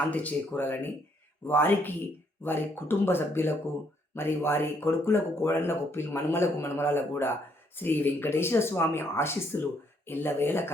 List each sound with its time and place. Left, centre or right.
0.1 s speech: left